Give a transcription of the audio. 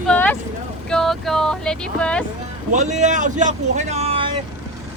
First, go go, lady first. หัวเรือเอาเชือกผูกให้หน่อย